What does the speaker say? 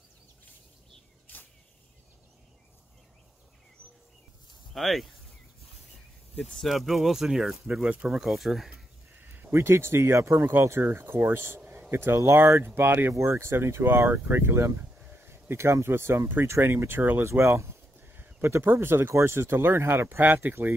Hi, it's Bill Wilson here, Midwest Permaculture. We teach the permaculture course. It's a large body of work, 72-hour curriculum. It comes with some pre-training material as well. But the purpose of the course is to learn how to practically